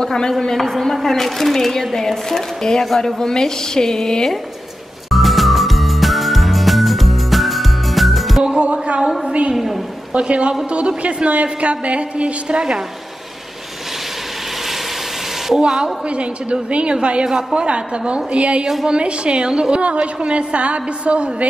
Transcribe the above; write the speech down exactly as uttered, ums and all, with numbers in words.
Colocar mais ou menos uma caneca e meia dessa. E aí agora eu vou mexer. Vou colocar o vinho. Coloquei logo tudo porque senão ia ficar aberto e ia estragar. O álcool, gente, do vinho vai evaporar, tá bom? E aí eu vou mexendo. O arroz começar a absorver.